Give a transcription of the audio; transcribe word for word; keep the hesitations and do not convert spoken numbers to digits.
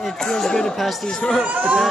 It feels good to pass these to pass.